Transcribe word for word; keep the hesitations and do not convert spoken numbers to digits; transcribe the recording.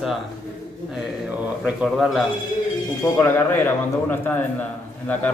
Eh, o recordar la, un poco la carrera, cuando uno está en la, en la carrera.